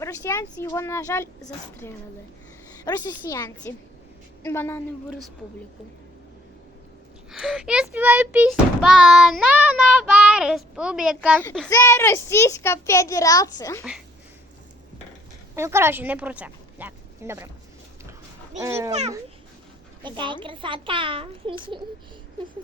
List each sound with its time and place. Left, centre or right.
0.0 s a child's voice: centre
7.3 s speech: centre
11.7 s a child's voice: centre
15.5 s speech: centre
18.6 s speech: centre
20.0 s a child's voice: centre